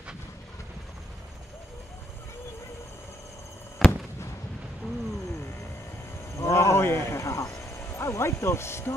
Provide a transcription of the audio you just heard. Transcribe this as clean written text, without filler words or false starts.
Ooh. Oh yeah. I like those stuff.